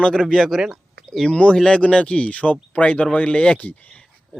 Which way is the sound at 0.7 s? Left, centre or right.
Centre.